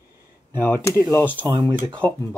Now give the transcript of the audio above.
Now I did it last time with a cotton.